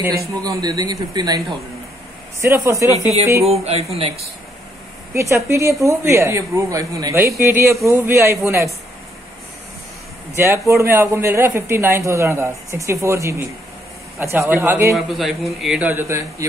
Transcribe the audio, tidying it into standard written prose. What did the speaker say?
Customer को हम दे देंगे 59,000 में। सिर्फ और सिर्फ 50। Approved iPhone x. अच्छा, पीटीए अप्रूव भी है। PTA approved iPhone x. भाई, पीटीए अप्रूव भी आईफोन एक्स जैक कोड में आपको मिल रहा है 59,000 का, 64 GB। अच्छा, और आगे? हमारे पास आईफोन 8 आ जाता है। ये।